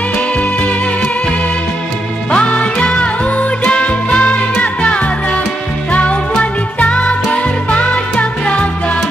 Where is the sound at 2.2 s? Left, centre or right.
Left.